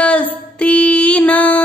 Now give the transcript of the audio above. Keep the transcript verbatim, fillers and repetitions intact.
अस्ति।